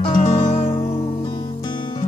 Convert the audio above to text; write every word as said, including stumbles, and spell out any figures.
Oh.